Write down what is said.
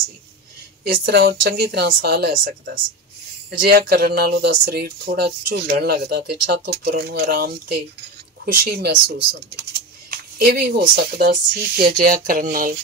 سی۔ اس طرح اوہ چنگی طرح ساہ لے سکدا سی۔ اجیہا کرن نال اوہدا سریر تھوڑا جھولن لگدا تے چھت اپر اوہنوں آرام تے خوشی محسوس ہوندی۔ ایہہ وی ہو سکدا سی کہ اجیہا کرن نال۔